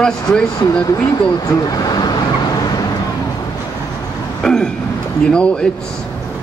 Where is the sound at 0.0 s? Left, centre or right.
Centre.